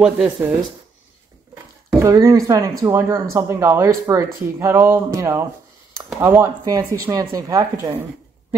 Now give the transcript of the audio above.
What this is. So you're going to be spending $200 and something dollars for a tea kettle, you know, I want fancy schmancy packaging.